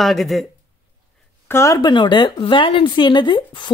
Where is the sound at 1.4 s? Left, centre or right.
Left.